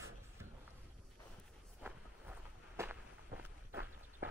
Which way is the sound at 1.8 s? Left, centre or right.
Centre.